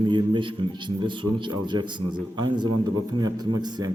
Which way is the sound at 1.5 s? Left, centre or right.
Centre.